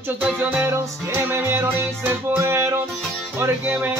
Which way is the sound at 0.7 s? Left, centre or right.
Right.